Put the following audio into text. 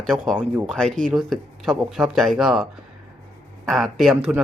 เจ้าของอยู่ใครที่รู้สึกชอบอกชอบใจก็ เตรียมทุน